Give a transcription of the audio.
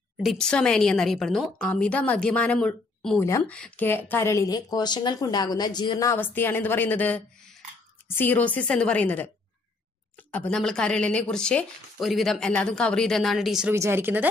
ഡിപ്സോമാനിയ എന്നറിയപ്പെടുന്നു. അമിത മദ്യപാനം മൂലം കരളിലെ കോശങ്ങൾക്കുണ്ടാകുന്ന ജീർണാവസ്ഥയാണ് എന്ന് പറയുന്നത് സീറോസിസ് എന്ന് പറയുന്നത്. അപ്പൊ നമ്മൾ കരളിനെ കുറിച്ച് ഒരുവിധം എല്ലാതും കവർ ചെയ്തെന്നാണ് ടീച്ചർ വിചാരിക്കുന്നത്.